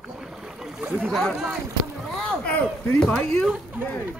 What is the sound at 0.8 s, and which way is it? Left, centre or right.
Speech, right.